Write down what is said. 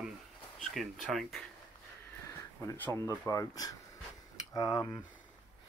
skin tank when it's on the boat.